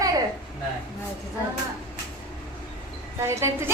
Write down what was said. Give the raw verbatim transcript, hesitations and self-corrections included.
नाही. चालेल, तुझी.